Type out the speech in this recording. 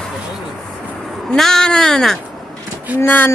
No, no, no, no. No.